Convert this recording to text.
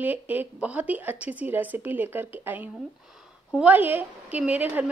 लिए एक बहुत ही अच्छी सी रेसिपी लेकर के आई हूँ। हुआ ये कि मेरे घर में